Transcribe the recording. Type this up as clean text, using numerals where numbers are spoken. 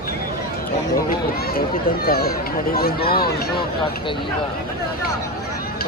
ಟೋಪಿ ತಂತ. ಒಂದು ಇದು ಆಗ್ತಾ ಈಗ.